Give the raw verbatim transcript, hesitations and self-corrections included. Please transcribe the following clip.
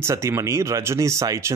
సతీమణి రజనీ సాయిచంద్.